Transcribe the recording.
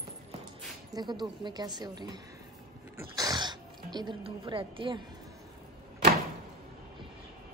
देखो धूप में कैसे हो रहे हैं, इधर धूप रहती है।